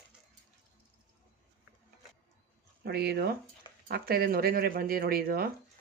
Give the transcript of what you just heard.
ನೋಡಿ, ಇದು ಆಗ್ತಾಯಿದೆ, ನೊರೆ ನೊರೆ ಬಂದಿದೆ ನೋಡಿ ಇದು.